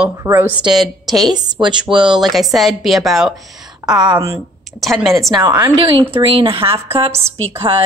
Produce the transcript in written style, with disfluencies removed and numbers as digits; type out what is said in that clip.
Roasted taste, which will, like I said, be about 10 minutes. Now I'm doing 3.5 cups because